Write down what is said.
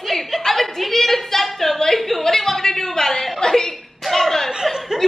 Sleep. I have a deviated septum. Like, what do you want me to do about it? Like, mama, you